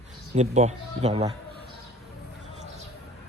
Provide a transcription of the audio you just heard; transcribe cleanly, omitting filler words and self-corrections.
งึดบ่พี่น้องว่า